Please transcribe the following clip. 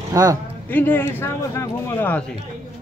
ها. انهي حساب سان گهمندا هئاسين.